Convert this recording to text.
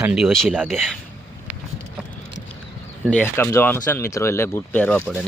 ઠંડી ઓછી લાગે. ડેહકામ જવાનું છે ને મિત્રો, એટલે બૂટ પહેરવા પડે.